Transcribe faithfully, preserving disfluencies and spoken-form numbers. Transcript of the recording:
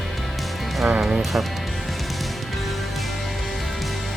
อ่า นี่ครับ